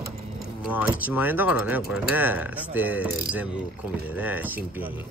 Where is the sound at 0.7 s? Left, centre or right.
Centre.